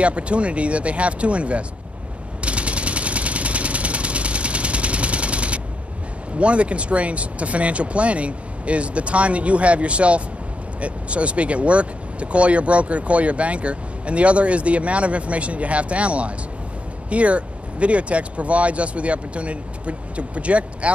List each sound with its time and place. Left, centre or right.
0.0 s speech: right
2.4 s vehicle: right
6.3 s speech: right